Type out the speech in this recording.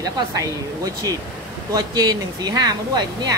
แล้วก็ใส่หัวฉีดตัว J145 มาด้วยเนี่ย